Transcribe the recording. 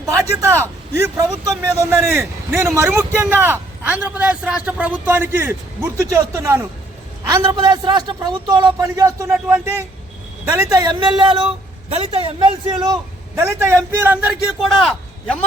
బాధ్యత ఈ ప్రభుత్వం మీద ఉందని నేను మరి ముఖ్యంగా ఆంధ్రప్రదేశ్ రాష్ట్ర ప్రభుత్వానికి గుర్తు చేస్తున్నాను. ఆంధ్రప్రదేశ్ రాష్ట్ర ప్రభుత్వంలో పనిచేస్తున్నటువంటి దళిత ఎమ్మెల్యేలు, దళిత ఎమ్మెల్సీలు, దళిత ఎంపీలందరికీ కూడా.